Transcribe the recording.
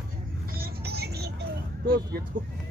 Tuh gitu.